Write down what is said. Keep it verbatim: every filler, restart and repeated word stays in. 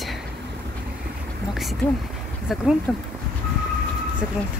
Максидом за грунтом. За грунтом.